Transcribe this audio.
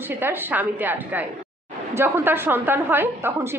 সে তার স্বামীতে আটকায়। যখন তার সন্তান হয় তখন সে